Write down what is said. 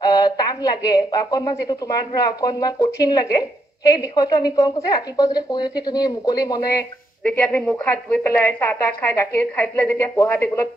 টান লাগে বা অকণমান যিটো তোমাৰ ধৰা অকণমান কঠিন লাগে, সেই বিষয়টো আমি কওঁ যে ৰাতিপুৱা যদি শুই উঠি তুমি মুকলি মনে যেতিয়া তুমি মুখ হাত ধুই পেলাই চাহ তাহ খাই, গাখীৰ খাই পেলাই যেতিয়া পঢ়া টেবুলত।